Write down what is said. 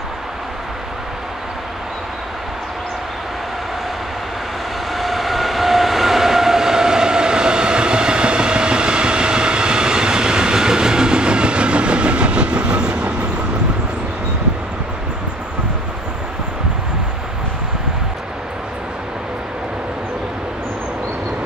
(no speech)